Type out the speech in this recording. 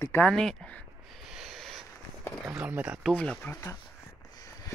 Τι κάνει. Να βγάλουμε τα τούβλα πρώτα.